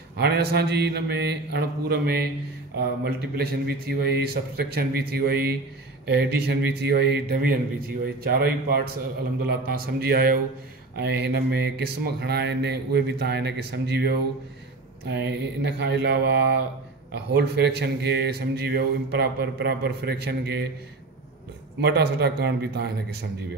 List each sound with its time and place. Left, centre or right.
0.2 s speech: right
9.9 s speech: right
21.8 s speech: right